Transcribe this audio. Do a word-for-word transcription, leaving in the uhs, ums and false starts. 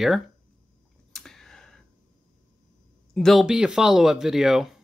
Here. There'll be a follow-up video.